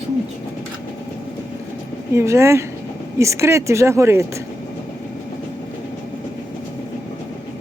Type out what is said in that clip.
І вже іскрить, і вже горить.